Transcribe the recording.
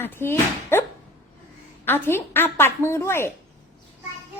ทิ้งอึ๊บ เอาทิ้งอ่ะปัดมือด้วย